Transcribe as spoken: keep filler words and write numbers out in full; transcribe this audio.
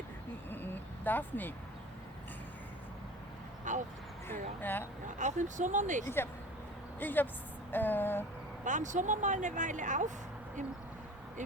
Mm, mm, Darf nicht. Auch, ja. Ja. Ja, auch im Sommer nicht. Ich hab, ich hab's, äh, War im Sommer mal eine Weile auf, im,